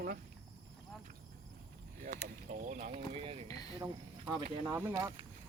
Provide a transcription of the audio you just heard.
นะ เดี๋ยวทำโตหนังนี้ถึง นี่ต้องพาไปเจน้ำนึงครับ